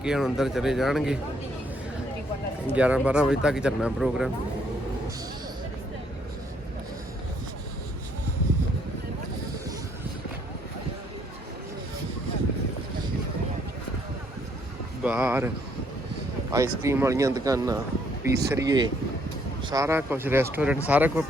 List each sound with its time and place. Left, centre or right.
0.0 s speech: centre
2.7 s speech: centre
15.0 s speech: centre
16.5 s speech: centre